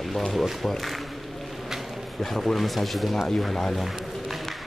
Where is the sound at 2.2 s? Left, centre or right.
Centre.